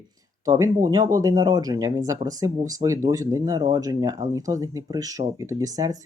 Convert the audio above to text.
То у нього було день народження, він запросив був своїх друзів на день народження, але ніхто з них не прийшов. І тоді серце